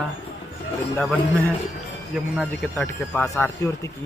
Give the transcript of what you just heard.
वृंदावन में यमुना जी के तट के पास आरती उरती की।